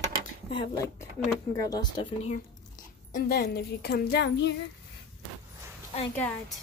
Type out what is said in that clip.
I have like American Girl doll stuff in here. And then if you come down here, I got